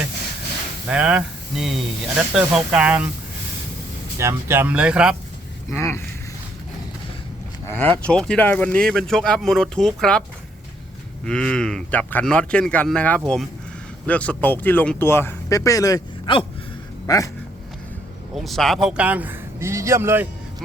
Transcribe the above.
นะนี่อะแดปเตอร์เพลากลาง แจมๆเลยครับ นะฮะโช้คที่ได้วันนี้เป็นโช้คอัพ monotube ครับ จับขันน็อตเช่นกันนะครับผม เลือก stroke ที่ลงตัวเป๊ะๆเลย เอ้า มา องศาเพลากลางดีเยี่ยมเลย